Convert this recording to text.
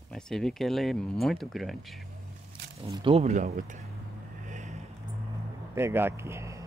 Mas você vê que ela é muito grande. É o dobro da outra. Vou pegar aqui.